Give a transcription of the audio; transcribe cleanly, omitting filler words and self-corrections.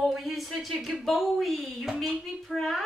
Oh, you're such a good boy. You make me proud.